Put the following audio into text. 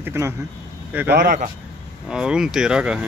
कितना है? 12 का। और रूम 13 का है।